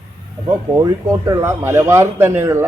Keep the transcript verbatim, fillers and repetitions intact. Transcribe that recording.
അപ്പോൾ കോഴിക്കോട്ടുള്ള, മലബാറിൽ തന്നെയുള്ള.